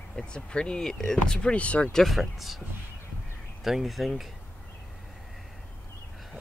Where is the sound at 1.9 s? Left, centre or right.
Centre.